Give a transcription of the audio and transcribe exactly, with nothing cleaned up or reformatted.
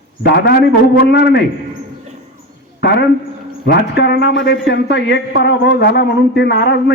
दादा आणि भाऊ बोलणार नाही, कारण राजकारणामध्ये त्यांचा एक पराभव झाला म्हणून ते नाराज नाही.